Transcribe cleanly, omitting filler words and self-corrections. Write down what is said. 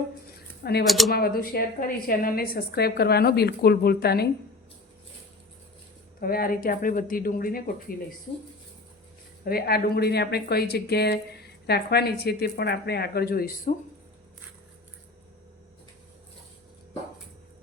અને વધુમાં વધુ શેર કરી ચેનલને સબસ્ક્રાઈબ કરવાનું બિલકુલ ભૂલતા નહીં. હવે આ રીતે આપણે બધી ડુંગળીને ગોઠવી લઈશું. હવે આ ડુંગળીને આપણે કઈ જગ્યાએ રાખવાની છે તે પણ આપણે આગળ જોઈશું.